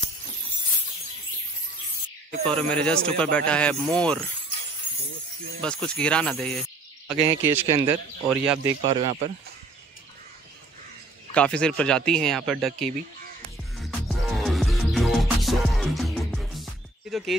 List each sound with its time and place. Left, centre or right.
2.4 s a man's voice: centre
5.6 s a man's voice: centre
7.1 s speech: centre
11.3 s a man's voice: centre
13.7 s music: centre
17.1 s speech: centre